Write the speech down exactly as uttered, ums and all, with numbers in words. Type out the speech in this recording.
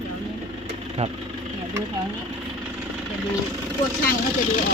แถวนี้ ครับ เนี่ยดูแถวนี้ จะดูพวกช่างเขาจะดูออก